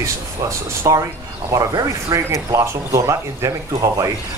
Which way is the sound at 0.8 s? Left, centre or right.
Right.